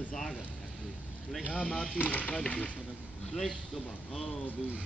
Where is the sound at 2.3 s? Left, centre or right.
Left.